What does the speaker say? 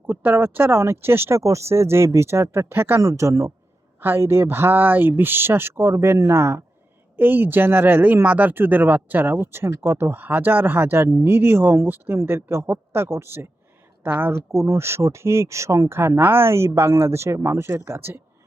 কুত্তার বাচ্চারা অনেক চেষ্টা করছে যে বিচারটা ঠেকানোর জন্য। হাই রে ভাই, বিশ্বাস করবেন না, এই জেনারেল, এই মাদারচুদের বাচ্চারা বুঝছেন কত হাজার হাজার নিরীহ মুসলিমদেরকে হত্যা করছে, তার কোনো সঠিক সংখ্যা নাই বাংলাদেশের মানুষের কাছে।